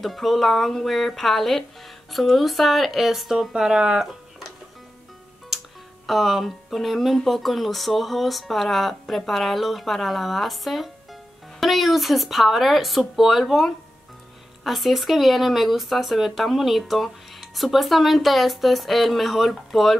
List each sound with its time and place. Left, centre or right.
0.0 s speech: centre
3.3 s speech: right
6.0 s speech: centre
14.6 s speech: centre